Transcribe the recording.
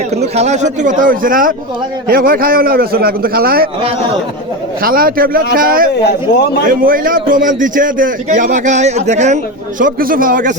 কিন্তু খালা সত্যি কথা হয়েছে না, হে হয় খায়ও না বেছো না, কিন্তু খালায় খালায় ট্যাবলেট খায়। এই মহিলা প্রমাণ দিচ্ছে, ইয়াবা খায়, দেখেন সবকিছু পাওয়া গেছে।